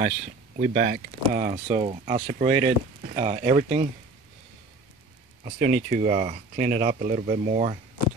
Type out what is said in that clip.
Guys, we back. So I separated everything. I still need to clean it up a little bit more.